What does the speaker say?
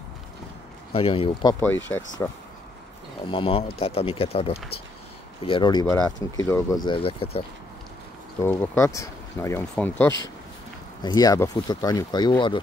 Nagyon jó papa is extra, a mama, tehát amiket adott. Ugye Roli barátunk kidolgozza ezeket a dolgokat, nagyon fontos. Hiába futott anyuka jó, adott.